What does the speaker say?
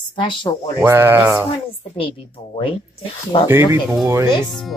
Special orders. Wow. This one is the baby boy. Baby boy. This